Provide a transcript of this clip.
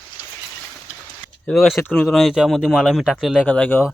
हे बघा शेतकरी मित्रांनो, याच्यामध्ये मला मी टाकलेलं आहे एका जागेवर.